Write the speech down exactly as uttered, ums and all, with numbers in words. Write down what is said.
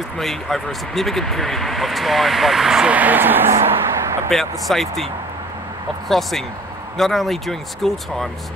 With me over a significant period of time by concerned residents about the safety of crossing, not only during school times.